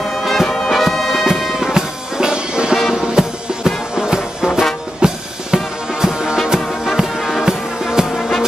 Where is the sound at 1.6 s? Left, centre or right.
Centre.